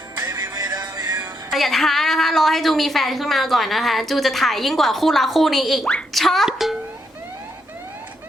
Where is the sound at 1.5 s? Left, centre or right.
Centre.